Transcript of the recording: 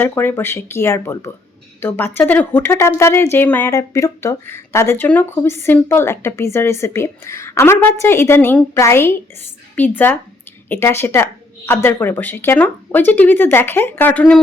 করে বসে কি আর বলবো। তো বাচ্চাদের হুটহাট আবদারে যে মায়েরা বিরক্ত, তাদের জন্য খুবই সিম্পল একটা পিৎজা রেসিপি। আমার বাচ্চা ইদানিং প্রায়ই পিৎজা এটা সেটা আবদার করে বসে। কেন? ওই যে টিভিতে দেখে কার্টুনের।